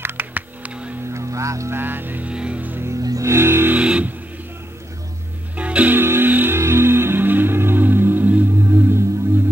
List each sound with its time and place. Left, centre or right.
0.0 s computer keyboard: right
1.1 s music: right
1.7 s vehicle: right
2.2 s music: centre
3.0 s music: right
3.3 s music: right
3.7 s music: right
5.6 s music: right
5.9 s music: right
6.6 s music: right
8.6 s music: right